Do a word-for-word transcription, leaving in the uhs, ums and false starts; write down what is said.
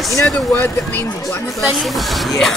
You know the word that means black person? Yeah.